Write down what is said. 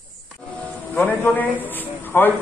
Jone jone 6।